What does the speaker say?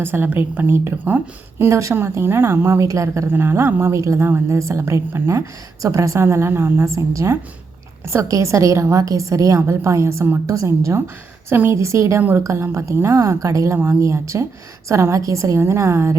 Celebrate பண்ணிகிட்ருக்கோம். இந்த வருஷம் பார்த்திங்கன்னா நான் அம்மா வீட்டில் இருக்கிறதுனால அம்மா வீட்டில் தான் வந்து செலிப்ரேட் பண்ணேன். ஸோ பிரசாதம்லாம் நான் தான் செஞ்சேன். ஸோ கேசரி, ரவா கேசரி, அவல் பாயாசம் மட்டும் செஞ்சோம். ஸோ மீதி சீடை முறுக்கெல்லாம் பார்த்திங்கன்னா கடையில் வாங்கியாச்சு. ஸோ ரவா கேசரி வந்து நான்